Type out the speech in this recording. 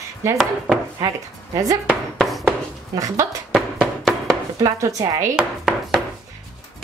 لازم هكذا، لازم نخبط البلاطو تاعي.